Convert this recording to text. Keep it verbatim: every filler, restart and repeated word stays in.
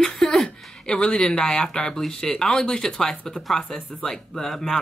It really didn't die after I bleached it. I only bleached it twice, but the process is like the amount.